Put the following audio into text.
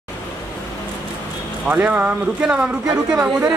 Alia ma'am रुकिए ना ma'am, रुकिए रुकिए मैम, उधर ही।